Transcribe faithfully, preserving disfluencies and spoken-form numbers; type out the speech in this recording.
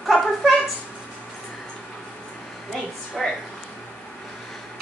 Copper front. Nice work.